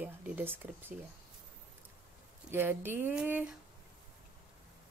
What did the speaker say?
Ya, di deskripsi ya. Jadi.